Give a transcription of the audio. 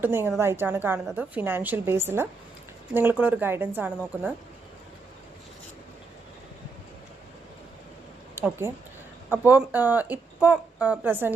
നീങ്ങുന്നതായിട്ടാണ് കാണുന്നത്. ഫിനാൻഷ്യൽ ബേസിൽ നിങ്ങൾക്കുള്ളൊരു ഗൈഡൻസ് ആണ് നോക്കുന്നത്. ഓക്കെ, അപ്പോൾ ഇപ്പോൾ പ്രസന്റ്.